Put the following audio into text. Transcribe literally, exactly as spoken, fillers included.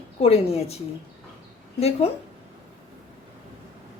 করে নিয়েছি। দেখুন।